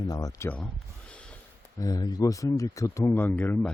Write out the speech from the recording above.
나왔죠. 예, 이곳은 이제 교통관계를.